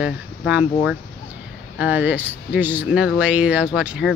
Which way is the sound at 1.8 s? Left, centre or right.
Centre.